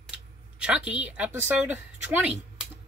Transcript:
Chucky, episode 20.